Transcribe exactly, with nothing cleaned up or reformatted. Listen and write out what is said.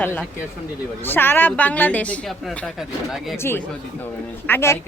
Cash on delivery. Sara Bangladesh. থেকে আপনারা টাকা দিবেন, আগে এক জি। পয়সাও দিতে হবে না। আগে এক।